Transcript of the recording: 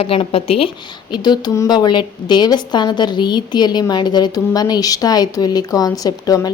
ಗಣಪತಿ. ಇದು ತುಂಬ ಒಳ್ಳೆ ದೇವಸ್ಥಾನದ ರೀತಿಯಲ್ಲಿ ಮಾಡಿದ್ದಾರೆ. ತುಂಬಾನೇ ಇಷ್ಟ ಆಯಿತು ಇಲ್ಲಿ ಕಾನ್ಸೆಪ್ಟು. ಆಮೇಲೆ.